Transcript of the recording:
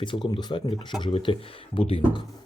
Цілком достатньо для того, щоб живити будинок.